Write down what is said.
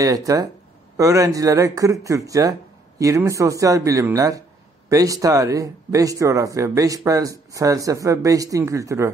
Öğrencilere 40 Türkçe, 20 sosyal bilimler, 5 tarih, 5 coğrafya, 5 felsefe, 5 din kültürü.